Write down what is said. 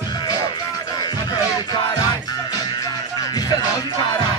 Mata ele, carai. Isso é nove, carai.